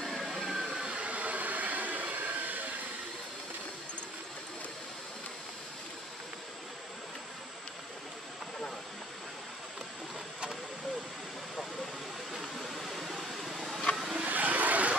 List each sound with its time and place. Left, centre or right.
0.0 s vehicle: centre
0.7 s train: centre; by 2.7 s right
12.4 s vehicle: centre
14.2 s vehicle: right